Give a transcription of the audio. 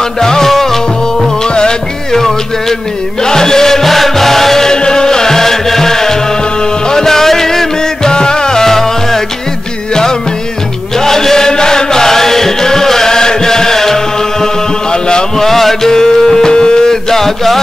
Àtàndá o, ẹ̀kí òde ní mi. Jọ́lé mẹ́fà ìlú Ẹdẹ o. Ọláyímíkà ẹ̀kí tìyá mi. Jọ́lé mẹ́fà ìlú Ẹdẹ o. Àlàmú Adé Zàgá.